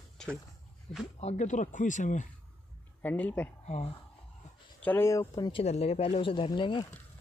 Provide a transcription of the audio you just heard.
ठीक। लेकिन आगे तो रखूँ इसे मैं हैंडल पे। हाँ चलो ये ऊपर नीचे धर लेंगे, पहले उसे धर लेंगे।